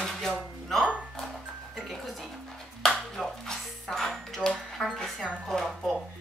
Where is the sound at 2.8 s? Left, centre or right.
Centre.